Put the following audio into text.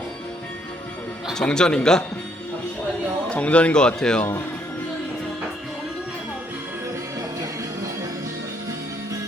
정전인가? 정전인 것 같아요.